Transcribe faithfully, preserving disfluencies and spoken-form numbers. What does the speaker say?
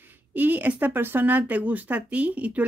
Y esta persona te gusta a ti y tú.